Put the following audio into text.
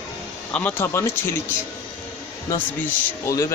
Ama tabanı çelik. Nasıl bir iş oluyor?